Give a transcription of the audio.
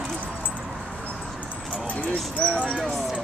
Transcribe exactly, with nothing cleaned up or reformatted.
Big bad dog.